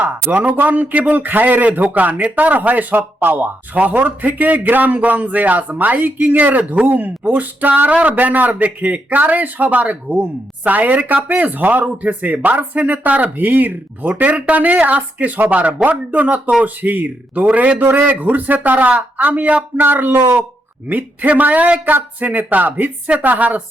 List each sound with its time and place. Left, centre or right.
0.0 s speech: right
17.8 s speech: right
19.7 s speech: right
20.9 s speech: right